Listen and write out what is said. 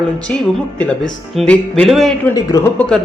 నుంచి విముక్తి లభిస్తుంది. విలువైనటువంటి గృహోపకరణాలు.